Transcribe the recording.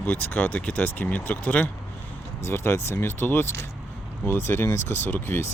Будуть цікавити китайські міні-трактори, звертайтеся в місто Луцьк, вулиця Рівненська, 48.